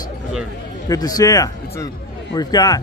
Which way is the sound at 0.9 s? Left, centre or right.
Centre.